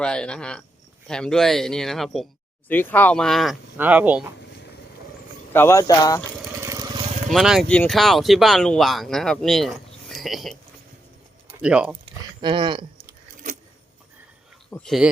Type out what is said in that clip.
ไรนะฮะ แถมด้วยนี่นะครับผมซื้อข้าวมานะครับผม กะว่าจะ มานั่งกินข้าวที่บ้านลุงหว่างนะครับ นี่ เดี๋ยวนะฮะ โอเค